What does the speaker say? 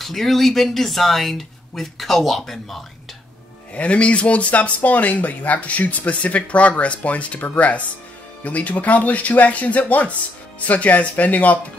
Clearly been designed with co-op in mind. Enemies won't stop spawning, but you have to shoot specific progress points to progress. You'll need to accomplish two actions at once, such as fending off the